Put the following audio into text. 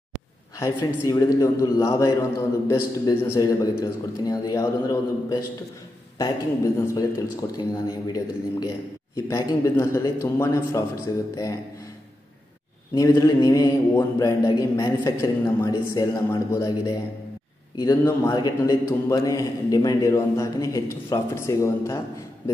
Hi friends, ಈ ವಿಡಿಯೋದಲ್ಲಿ ಒಂದು ಲಾಭ ಇರುವಂಥ ಒಂದು best business idea ಬಗ್ಗೆ ತಿಳಿಸ್ಕೊಡ್ತೀನಿ. ಅದು ಯಾವುದಂದರೆ ಒಂದು best packing business ಬಗ್ಗೆ ತಿಳಿಸ್ಕೊಡ್ತೀನಿ ನಾನು ಈ ವಿಡಿಯೋದಲ್ಲಿ ನಿಮಗೆ. ಈ ಪ್ಯಾಕಿಂಗ್ ಬಿಸ್ನೆಸ್ಸಲ್ಲಿ ತುಂಬಾ ಪ್ರಾಫಿಟ್ ಸಿಗುತ್ತೆ. ನೀವು ಇದರಲ್ಲಿ ನೀವೇ ಓನ್ ಬ್ರ್ಯಾಂಡಾಗಿ ಮ್ಯಾನುಫ್ಯಾಕ್ಚರಿಂಗ್ನ ಮಾಡಿ ಸೇಲ್ನ ಮಾಡ್ಬೋದಾಗಿದೆ. ಇದೊಂದು ಮಾರ್ಕೆಟ್ನಲ್ಲಿ ತುಂಬಾ ಡಿಮ್ಯಾಂಡ್ ಇರುವಂಥ ಹಾಗೆಯೇ ಹೆಚ್ಚು ಪ್ರಾಫಿಟ್ ಸಿಗುವಂಥ.